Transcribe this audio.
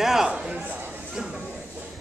Now,